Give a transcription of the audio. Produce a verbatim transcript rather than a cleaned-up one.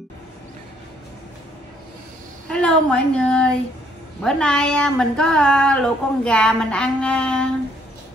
Hello mọi người, bữa nay mình có luộc con gà mình ăn.